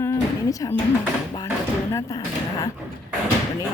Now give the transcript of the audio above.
วันนี้นิชามาเหมาบานประตูหน้าต่างนะคะ วันนี้